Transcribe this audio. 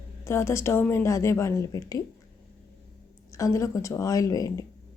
తర్వాత స్టవ్ మీద అదే బాణలి పెట్టి అందులో కొంచెం ఆయిల్ వేయండి.